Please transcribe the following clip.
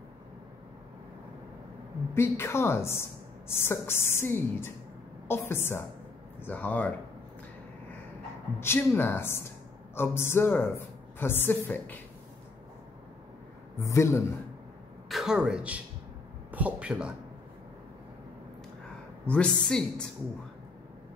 Because, succeed, officer. These are hard. Gymnast, observe, Pacific. Villain, courage, popular. Receipt, ooh.